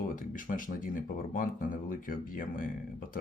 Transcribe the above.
Більш-менш надійний павербанк на невеликі об'єми батареї.